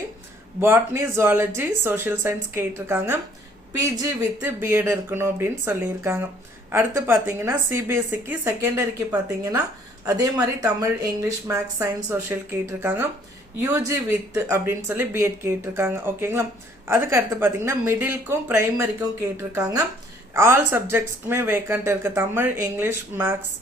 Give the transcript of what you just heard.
Botany, zoology, social science கேட்டிருக்காங்க. PG with BEd இருக்கணும் அப்படின்னு சொல்லியிருக்காங்க. அடுத்து பார்த்தீங்கன்னா சிபிஎஸ்சிக்கு செகண்டரிக்கு பார்த்தீங்கன்னா அதே மாதிரி Tamil, English, maths, science, social கேட்டிருக்காங்க. யூஜி வித் அப்படின்னு சொல்லி பிஎட் கேட்டிருக்காங்க. ஓகேங்களா? அதுக்கு அடுத்து பார்த்தீங்கன்னா மிடில்க்கும் ப்ரைமரிக்கும் கேட்டிருக்காங்க. ஆல் சப்ஜெக்ட்ஸ்க்குமே வேக்கண்ட் இருக்குது. Tamil, English, maths.